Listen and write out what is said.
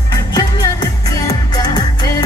Que me arrepienta, pero.